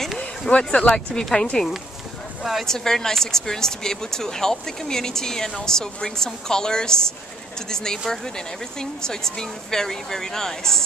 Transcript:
What's it like to be painting? Well, it's a very nice experience to be able to help the community and also bring some colors to this neighborhood and everything. So it's been very, very nice.